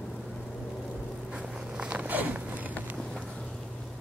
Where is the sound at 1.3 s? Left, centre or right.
Centre.